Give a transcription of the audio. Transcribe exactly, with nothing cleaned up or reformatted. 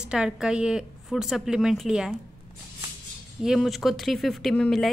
Star का ये food supplement लिया है। ये मुझको थ्री फिफ्टी में मिला है।